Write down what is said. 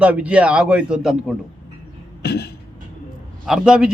ವಿಜಯ ಆಗೋಯ್ತು ಅಂತ ಅಂದ್ಕೊಂಡು ಅರ್ಧ ವಿಜಯ.